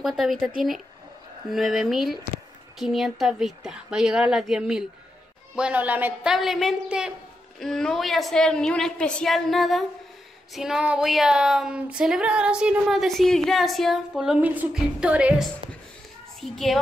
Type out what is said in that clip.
¿Cuántas vistas tiene? 9500 vistas. Va a llegar a las 10.000. Bueno, lamentablemente no voy a hacer ni un especial, nada, sino voy a celebrar así nomás, decir gracias por los 1000 suscriptores. Así que